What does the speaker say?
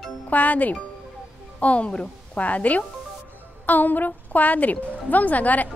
Quadril, ombro, quadril, ombro, quadril. Vamos agora